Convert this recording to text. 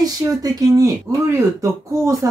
終的に、瓜生と高坂。